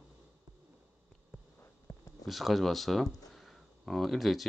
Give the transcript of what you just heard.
그래서 가져와서 이렇게 되겠지.